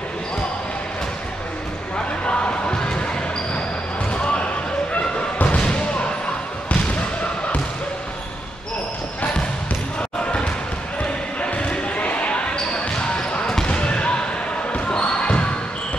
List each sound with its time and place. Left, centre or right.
2.2 s basketball bounce: left
4.1 s basketball bounce: left
4.9 s slam: left
5.6 s basketball bounce: left
11.4 s basketball bounce: left
12.5 s a sound: left
13.7 s basketball bounce: left